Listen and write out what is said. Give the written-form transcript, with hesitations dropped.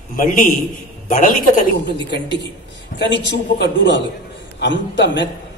మళ్ళీ బడలిక కలిగి ఉంటుంది కంటికి, కానీ చూపు కడ్డు రాదు. అంత.